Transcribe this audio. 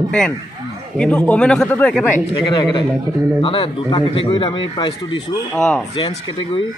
10। কিন্তু ওমেনৰ ক্ষেত্ৰতো একেটাই? একেটাই, একেটাই। মানে দুটা কেটেগৰীত আমি প্ৰাইচটো দিছোঁ। Gents category.